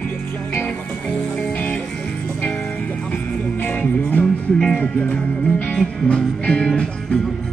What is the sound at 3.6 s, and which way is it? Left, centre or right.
Music, left.